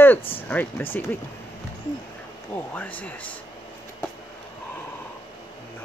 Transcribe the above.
Alright, let's see. Wait. Oh, what is this?